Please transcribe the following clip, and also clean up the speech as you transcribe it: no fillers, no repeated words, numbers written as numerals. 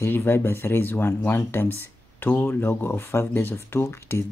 3 divided by 3 is 1. 1 times 2 log of 5 base of 2, it is.